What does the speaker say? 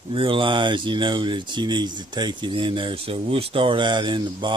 realize, you know, that she needs to take it in there. So we'll start out in the bottom.